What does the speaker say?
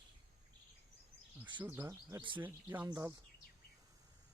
Bak şurada hepsi yan dal.